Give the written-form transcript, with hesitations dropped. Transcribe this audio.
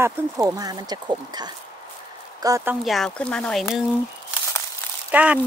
เพิ่งโผล่มามันจะขมค่ะ ก็ต้องยาวขึ้นมาหน่อยนึง ก้าน